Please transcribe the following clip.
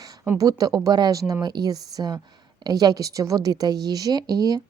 Будьте обережними із якістю води та їжі і